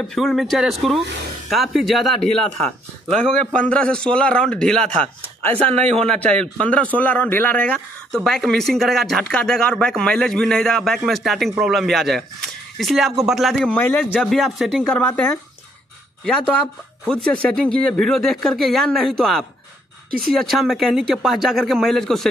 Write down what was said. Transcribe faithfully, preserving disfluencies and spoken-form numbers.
Fuel mixture screw काफ़ी ज़्यादा ढीला था, लगभग पंद्रह से सोलह राउंड ढीला था। ऐसा नहीं होना चाहिए, पंद्रह सोलह राउंड ढीला रहेगा तो बाइक मिसिंग करेगा, झटका देगा और बाइक माइलेज भी नहीं देगा, बाइक में स्टार्टिंग प्रॉब्लम भी आ जाएगा। इसलिए आपको बतला दें कि माइलेज जब भी आप सेटिंग करवाते हैं, या तो आप खुद से सेटिंग कीजिए वीडियो देख करके, या नहीं तो आप किसी अच्छा मैकेनिक के पास जा करके माइलेज को सेट।